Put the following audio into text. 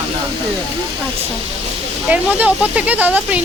আচ্ছা, এর মধ্যে ওপর থেকে দাদা প্রিন্ট।